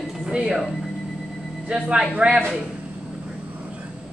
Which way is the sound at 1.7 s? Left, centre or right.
Centre.